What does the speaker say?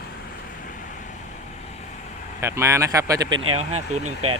ถัดมานะครับก็จะเป็น L 5018